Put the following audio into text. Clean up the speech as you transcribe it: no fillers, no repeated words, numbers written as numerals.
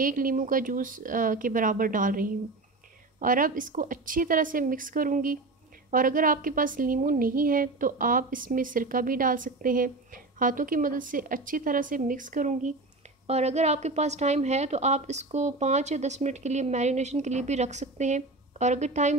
एक लीमू का जूस के बराबर डाल रही हूँ। और अब इसको अच्छी तरह से मिक्स करूँगी। और अगर आपके पास लीमू नहीं है तो आप इसमें सिरका भी डाल सकते हैं। हाथों की मदद से अच्छी तरह से मिक्स करूँगी। और अगर आपके पास टाइम है तो आप इसको 5 या 10 मिनट के लिए मैरिनेशन के लिए भी रख सकते हैं। और अगर टाइम